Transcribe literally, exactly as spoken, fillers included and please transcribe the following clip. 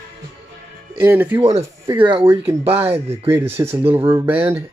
And if you want to figure out where you can buy the greatest hits of Little River Band,